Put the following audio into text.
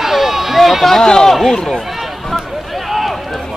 Está tomado, burro.